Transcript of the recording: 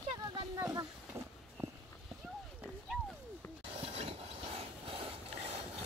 차가 갔나봐.